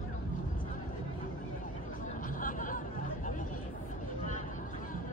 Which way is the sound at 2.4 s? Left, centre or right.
Left.